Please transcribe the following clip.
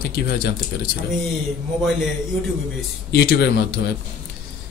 আপনি কিভাবে জানতে পেরেছিলেন? আমি মোবাইলে ইউটিউবে পেয়েছি। ইউটিউবের মাধ্যমে।